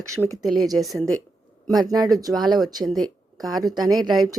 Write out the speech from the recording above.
లక్ష్మికి తెలియజేసింది. మర్నాడు జ్వాల వచ్చింది. కారు తనే డ్రైవ్.